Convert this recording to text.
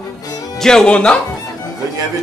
Gdzie ôna? Wy niy